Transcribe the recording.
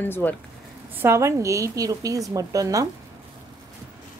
Work. 780 rupees மட்டும்தான்.